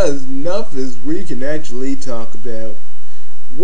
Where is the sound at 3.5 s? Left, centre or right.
Left.